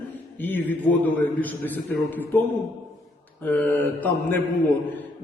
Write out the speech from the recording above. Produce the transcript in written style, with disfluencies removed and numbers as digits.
Її відводили більше 10 років тому. Там не було.